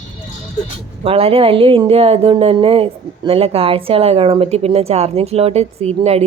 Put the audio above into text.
വളരെ വലിയ വിൻഡോ ആയതുകൊണ്ട് തന്നെ നല്ല കാഴ്ചകളൊക്കെ കാണാൻ പറ്റി. പിന്നെ ചാർജിങ് സ്ലോട്ട് സീറ്റിന്റെ അടി.